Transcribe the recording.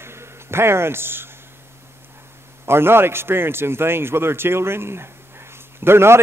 Parents are not experiencing things with their children. They're not.